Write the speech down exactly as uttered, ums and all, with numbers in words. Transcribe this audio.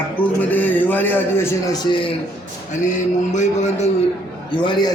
नागपूरमध्ये हिवाळी अधिवेशन असेल आणि मुंबईपर्यंत हिवाळी.